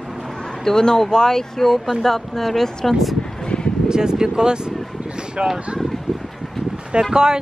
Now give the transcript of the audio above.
Do you know why he opened up the restaurants? Just because? Because the cars.